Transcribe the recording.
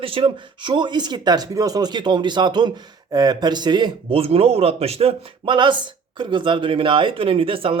Kardeşlerim, şu İskitler biliyorsunuz ki Tomris Hatun Persleri bozguna uğratmıştı. Manas Kırgızlar dönemine ait önemli destanlar.